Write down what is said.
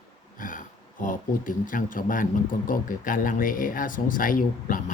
พอพูดถึงช่างชาวบ้านบางคนก็เกิดการลังเลเอะอะสงสัยอยู่ประมาณ